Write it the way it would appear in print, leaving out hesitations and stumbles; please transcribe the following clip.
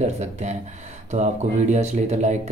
कर सकते हैं। तो आपको वीडियो अच्छी लगी तो लाइक।